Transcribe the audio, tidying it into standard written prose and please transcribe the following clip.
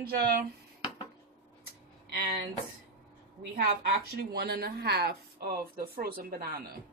Ginger, and we have actually 1.5 of the frozen banana.